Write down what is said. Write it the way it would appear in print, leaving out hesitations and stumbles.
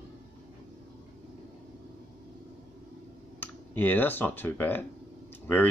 Yeah, that's not too bad. Very